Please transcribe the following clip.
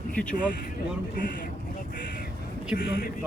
2 çuval yarım kum, 2 bidon.